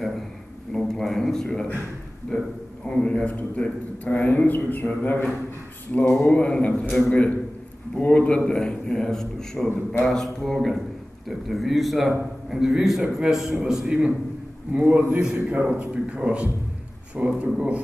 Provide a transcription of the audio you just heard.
No planes, you had that only have to take the trains, which were very slow, and at every border you have to show the passport and the visa. And the visa question was even more difficult because for to go.